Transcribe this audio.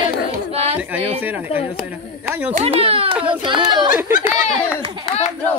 Le cayó cera, le cayó cera. ¡Ay, yo sí! 1, 2, 3, 4.